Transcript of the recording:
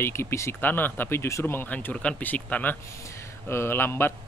Fisik tanah, tapi justru menghancurkan fisik tanah lambat.